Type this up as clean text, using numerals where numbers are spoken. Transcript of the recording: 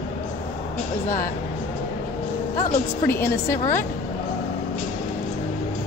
What was that? That looks pretty innocent, right?